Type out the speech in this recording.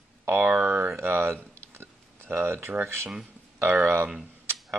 Our direction, or how